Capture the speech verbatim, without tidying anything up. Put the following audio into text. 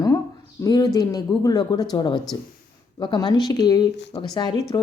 మీరు దీన్ని గూగుల్లో కూడా చూడవచ్చు. ఒక మనిషికి ఒకసారి త్రో.